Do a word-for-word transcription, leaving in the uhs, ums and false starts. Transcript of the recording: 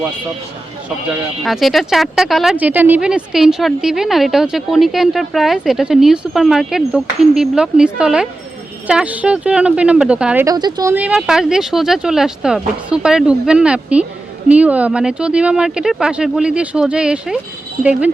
WhatsApp সব জায়গায় আপনি। আচ্ছা, এটা চারটা কালার, যেটা নেবেন স্ক্রিনশট দিবেন। আর এটা হচ্ছে কনিকা এন্টারপ্রাইজ, এটা হচ্ছে new super market, দক্ষিণ বি ব্লক, নিচতলায় চারশো চুরানব্বই নম্বর দোকান। আর এটা হচ্ছে চন্দ্রিমার পাশ দিয়ে সোজা চলে আসতে হবে, সুপারে ঢুকবেন না আপনি। নিউ মানে চন্দ্রিমা মার্কেটের পাশের গলি দিয়ে সোজা এসে দেখবেন।